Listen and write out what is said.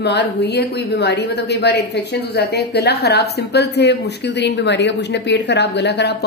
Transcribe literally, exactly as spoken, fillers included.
बीमार हुई है कोई बीमारी, मतलब कई बार इन्फेक्शन हो जाते हैं, गला खराब, सिंपल थे, मुश्किल तरीन बीमारी का पूछना, पेट खराब, गला खराब।